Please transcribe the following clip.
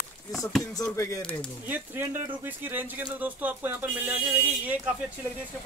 ये सब 300 रुपए के रेंज होगी। ये 300 रुपीज की रेंज के अंदर दोस्तों आपको यहाँ पर मिलने वाली है। देखिए ये काफी अच्छी लग रही है, इसके।